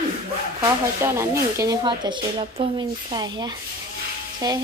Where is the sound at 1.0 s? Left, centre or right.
Centre.